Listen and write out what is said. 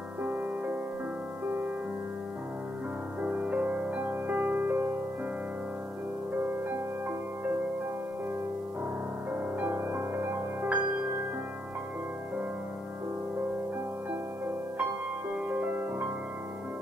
(no speech)